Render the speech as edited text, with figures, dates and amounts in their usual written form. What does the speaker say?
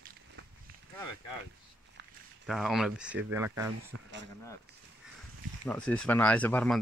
Tää on vissiin käytössä. Tää on vissiin vielä käytössä. Ainakaan näytä. No siis Venä ei se varmaan.